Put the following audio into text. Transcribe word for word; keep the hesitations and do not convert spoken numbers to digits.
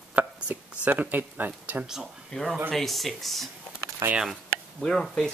Five, six, seven, eight, nine, ten. Så. You're on phase six. I am. We're on phase.